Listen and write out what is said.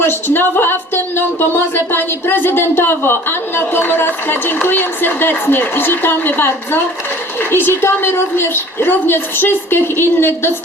Nowò, a w tim nóm pòmòże pani prezydentowa Anna Komorowska. Dziękuję serdecznie i witamy bardzo. I witamy również wszystkich innych.